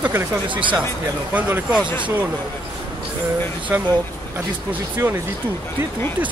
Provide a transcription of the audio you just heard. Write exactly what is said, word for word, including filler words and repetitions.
Che le cose si sappiano, quando le cose sono eh, diciamo, a disposizione di tutti, tutti.